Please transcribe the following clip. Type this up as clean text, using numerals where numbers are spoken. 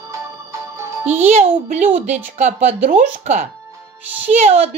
Є у блюдечка подружка ще одна.